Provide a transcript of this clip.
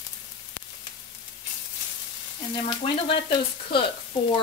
And then we're going to let those cook for